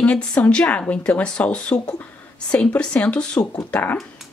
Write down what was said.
Em adição de água, então é só o suco, 100% suco, tá?